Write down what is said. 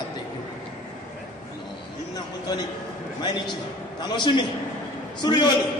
っていく。みんな本当に毎日楽しみするように。